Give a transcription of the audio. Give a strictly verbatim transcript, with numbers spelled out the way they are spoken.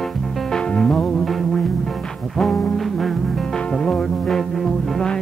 Moses went upon the mount. The Lord said, Moses, right.